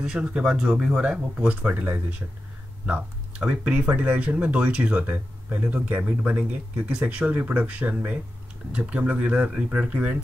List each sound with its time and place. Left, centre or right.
0.0 s speech: centre